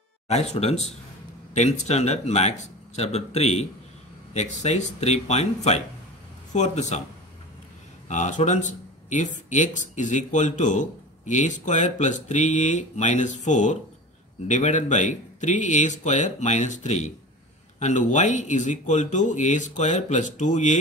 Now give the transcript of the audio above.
Hi students, 10th standard Maths, chapter 3, exercise 3.5, fourth sum. Students, if x is equal to a square plus 3a minus 4 divided by 3a square minus 3 and y is equal to a square plus 2a.